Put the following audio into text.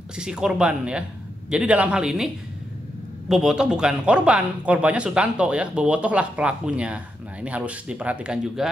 Sisi korban ya. Jadi dalam hal ini Bobotoh bukan korban, korbannya Sutanto ya, Bobotoh lah pelakunya. Nah, ini harus diperhatikan juga.